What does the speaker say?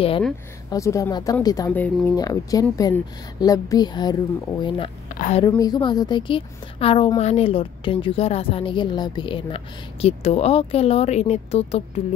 Kalau sudah matang ditambahin minyak wijen ben lebih harum, oh enak. Harum itu maksudnya ki aromane, Lur, dan juga rasanya ki lebih enak gitu. Oke, Lur, ini tutup dulu.